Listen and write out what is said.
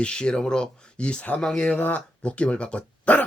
예수의 이름으로 이 사망의 영아 묶임을 받고.